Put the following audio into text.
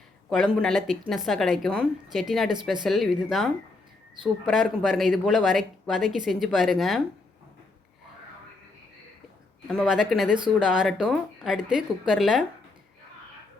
குழம்பு நல்லா திக்னஸ்ஸாக கிடைக்கும். செட்டிநாடு ஸ்பெஷல் இதுதான். சூப்பராக இருக்கும் பாருங்கள். இது போல் வதக்கி செஞ்சு பாருங்கள். நம்ம வதக்குனது சூடு ஆறட்டும். அடுத்து குக்கரில்.